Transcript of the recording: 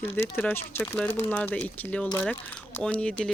Tıraş bıçakları, bunlar da ikili olarak 17.